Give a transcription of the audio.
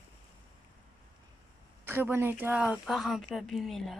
Très bon état, à part un peu abîmé là.